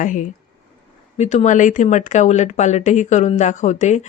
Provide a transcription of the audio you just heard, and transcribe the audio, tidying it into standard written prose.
आहे. मी तुम्हाला इथे मटका उलटपालटही करून दाखवते.